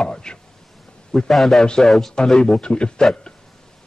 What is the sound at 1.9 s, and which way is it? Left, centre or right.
Speech, centre.